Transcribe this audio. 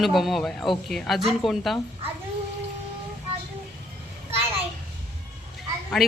Bomb हवाय. Okay, अजून कोणता? अजून काय नाही. आणि.